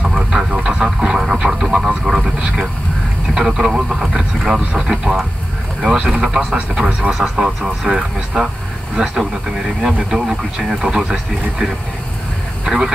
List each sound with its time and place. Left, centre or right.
0.0 s a sound: centre
3.3 s a man's voice: centre
12.6 s speech: centre